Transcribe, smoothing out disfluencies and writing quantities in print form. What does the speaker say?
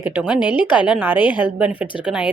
இருக்கட்டுங்க. நெல்லிக்காயில் நிறைய health benefits இருக்குது. நான்